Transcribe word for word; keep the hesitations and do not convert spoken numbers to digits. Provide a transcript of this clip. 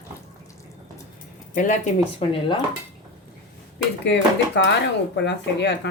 எல்லாத்தையும் மிக்ஸ் பண்ணிடலாம். இதுக்கு வந்து காரம் உப்பெல்லாம் சரியாக இருக்கான்னு.